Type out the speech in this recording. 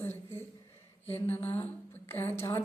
இருக்குது. என்னென்னா இப்போ.